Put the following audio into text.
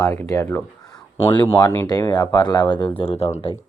Market యార్డ్లో. Only morning time వ్యాపార లావాదేవీలు జరుగుతూ ఉంటాయి.